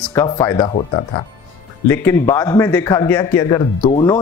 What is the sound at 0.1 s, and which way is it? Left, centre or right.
Speech, centre.